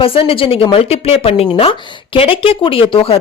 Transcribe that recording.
Percentage நீங்க multiply பண்ணீங்கன்னா கிடைக்கக்கூடிய தொகை.